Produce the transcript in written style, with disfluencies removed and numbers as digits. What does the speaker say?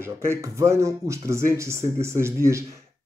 Ok? Que venham os 366 dias.